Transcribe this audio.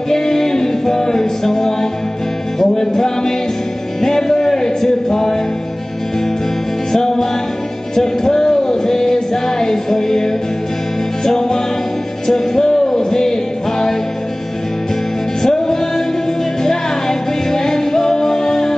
Looking for someone who will promise never to part, someone to close his eyes for you, someone to close his heart, someone who will die for you and more.